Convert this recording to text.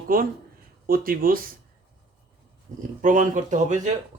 কোণ অতিভুজ প্রমাণ করতে হবে যে।